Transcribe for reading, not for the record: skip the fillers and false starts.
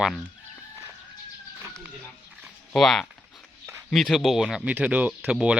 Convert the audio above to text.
วัน เพราะว่า มีเทอร์โบนะครับ มีเทอร์โบ